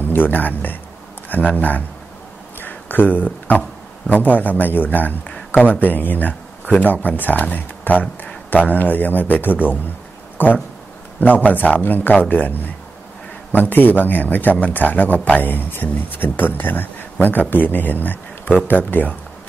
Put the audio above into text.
อยู่นานเลย อันนั้นนาน คือเอ้าหลวงพ่อทำไมอยู่นาน ก็มันเป็นอย่างนี้นะคือนอกพรรษาเนี่ยถ้าตอนนั้นเรายังไม่ไปธุดงค์ก็ นอกพรรษามันตั้ง9 เดือน บางที่บางแห่งก็จำพรรษาแล้วก็ไปเช่นนี้เป็นต้นใช่ไหมเหมือนกับปีนี้เห็นไหมเพิ่มแป๊บเดียว